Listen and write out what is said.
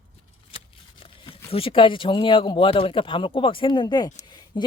2시까지 정리하고 뭐 하다 보니까 밤을 꼬박 샜는데 이제.